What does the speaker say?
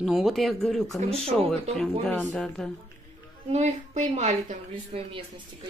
Ну вот я говорю, камышовые прям, да. Ну, их поймали там в лесной местности.